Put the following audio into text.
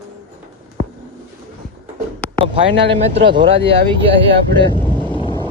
Finally મિત્રો, ધોરાજી આવી ગયા છીએ આપણે.